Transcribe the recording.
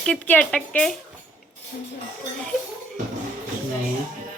कितके टक्के?